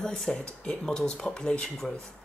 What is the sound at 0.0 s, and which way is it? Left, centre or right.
Speech, centre.